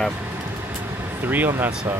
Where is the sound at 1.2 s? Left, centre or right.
Right.